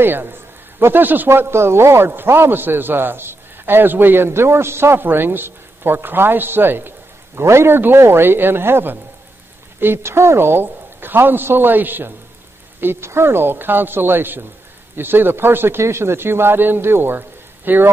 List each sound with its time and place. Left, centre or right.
0.0 s a man's voice: right
12.8 s a man's voice: right